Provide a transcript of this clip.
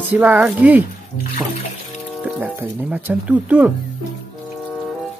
Lagi. Wah, ternyata ini macan tutul.